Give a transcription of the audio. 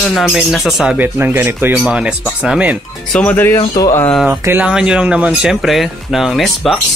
Namin nasasabit ng ganito yung mga nest box namin? So madali lang to, kailangan nyo lang naman syempre ng nest box.